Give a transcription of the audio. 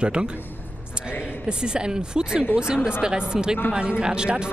Veranstaltung? Das ist ein Food-Symposium, das bereits zum dritten Mal in Graz stattfindet.